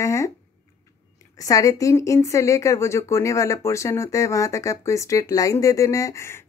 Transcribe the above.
है। 3.5 इंच से लेकर वो जो कोने वाला पोर्शन होता है वहाँ तक आपको स्ट्रेट लाइन दे देना है।